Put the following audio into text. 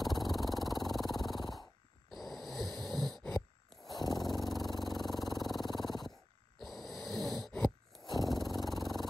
(no speech)